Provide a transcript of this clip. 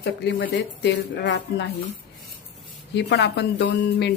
चकलीमध्ये तेल राहत नाही. ही पण आपण 2 मिनिट.